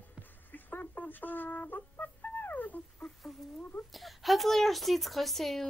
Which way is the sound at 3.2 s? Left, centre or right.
Centre.